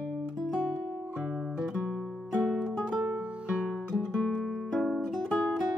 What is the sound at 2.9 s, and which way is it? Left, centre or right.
Music, right.